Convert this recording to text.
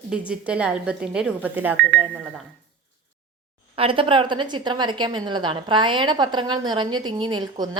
Digital ആൽബത്തിന്റെ രൂപത്തിലാക്കുക എന്നുള്ളതാണ്. അടുത്ത പ്രവർത്തനം ചിത്രം വരയ്ക്കാം എന്നുള്ളതാണ്. പ്രായേണ പത്രങ്ങൾ നിറഞ്ഞു തിങ്ങി നിൽക്കുന്ന